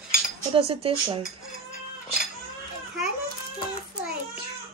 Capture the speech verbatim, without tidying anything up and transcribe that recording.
What does it taste like? It kind of tastes like.